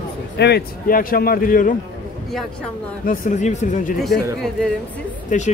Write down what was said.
Evet, iyi akşamlar diliyorum. İyi akşamlar. Nasılsınız, iyi misiniz öncelikle? Teşekkür ederim. Siz? Teşekkür.